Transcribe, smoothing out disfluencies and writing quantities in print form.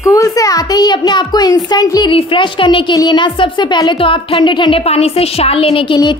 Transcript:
School से आते ही अपने आप को इंस्टेंटली रिफ्रेश करने के लिए ना सबसे पहले तो आप ठंडे ठंडे पानी से शावर लेने के लिए।